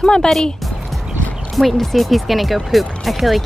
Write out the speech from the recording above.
Come on, buddy. I'm waiting to see if he's going to go poop. I feel like